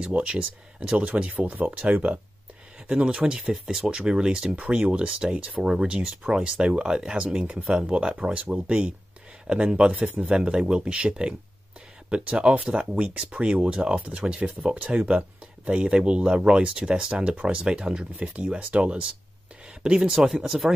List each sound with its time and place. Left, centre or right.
0.2 s speech: right
18.1 s speech: right
19.8 s speech: centre
20.2 s speech: centre